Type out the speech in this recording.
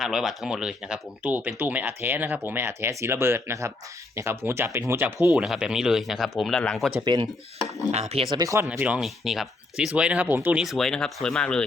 500 วัตต์ทั้งหมดเลยนะครับผมตู้เป็นตู้ไม้อัดแท้นะครับผมไม้อัดแท้สีระเบิดนะครับนะครับหูจับเป็นหูจับคู่นะครับแบบนี้เลยนะครับผมด้านหลังก็จะเป็น เพจสเปคอนนะพี่น้องนี่นี่ครับสีสวยนะครับผมตู้นี้สวยนะครับสวยมากเลย